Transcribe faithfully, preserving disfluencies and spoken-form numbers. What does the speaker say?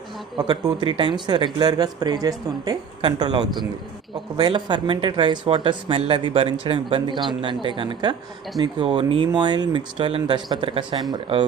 ఒక two three times రెగ్యులర్గా spray చేస్తుంటే కంట్రోల్ అవుతుంది. ఒకవేళ fermented rice water smell అది భరించడం ఇబ్బందిగా ఉందంటే కనుక మీకు neem oil, mixed oil and దశపత్ర కషాయం.